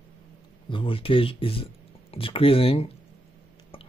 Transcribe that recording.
The voltage is decreasing.